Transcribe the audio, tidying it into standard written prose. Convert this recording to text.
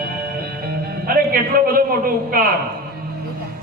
અરે કેટલો બધો મોટો ઉપકાર.